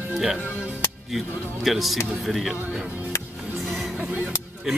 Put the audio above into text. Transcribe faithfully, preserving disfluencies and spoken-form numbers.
Yeah, you gotta see the video. Yeah. It